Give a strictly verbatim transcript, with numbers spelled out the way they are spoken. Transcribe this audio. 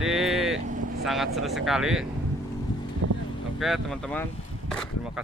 Jadi sangat seru sekali. Oke teman-teman, terima kasih.